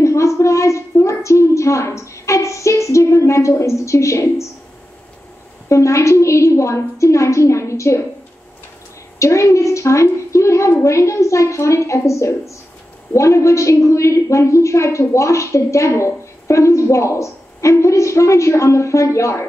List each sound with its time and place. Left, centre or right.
0.0 s a sound: left
5.7 s a woman's voice: left
9.2 s a woman's voice: left